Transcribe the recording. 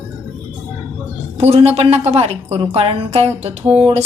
पूर्ण पण नका बारीक करू, कारण काय होतं थोडंसं.